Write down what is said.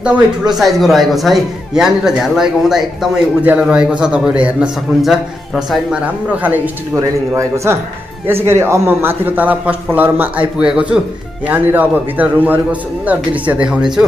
एकदमै ठुलो साइजको रहेको छ है। यहाँनिर झ्याल रहेको हुँदा एकदमै उज्यालो रहेको छ, तपाईहरुले हेर्न सक्नुहुन्छ। र साइडमा राम्रो खाले स्टिलको रेलिङ रहेको छ। यसैगरी अब म माथिल्लो तला फर्स्ट फ्लोरमा आइपुगेको छु। यहाँनिर अब भित्र रुमहरूको सुन्दर दृश्य देखाउने छु।